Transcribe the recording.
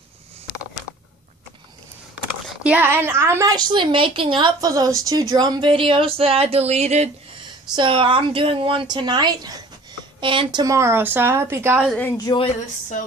Yeah, and I'm actually making up for those two drum videos that I deleted. So I'm doing one tonight and tomorrow. So I hope you guys enjoy this. So.